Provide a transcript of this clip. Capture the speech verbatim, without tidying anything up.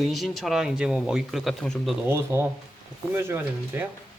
은신처랑 이제 뭐 먹이그릇 같은 거 좀 더 넣어서 더 꾸며줘야 되는데요.